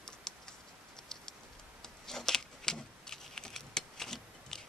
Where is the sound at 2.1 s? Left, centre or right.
Centre.